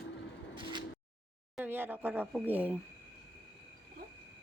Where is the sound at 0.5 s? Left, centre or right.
Centre.